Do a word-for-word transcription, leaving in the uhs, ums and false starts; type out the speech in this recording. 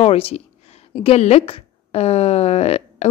قال لك آه.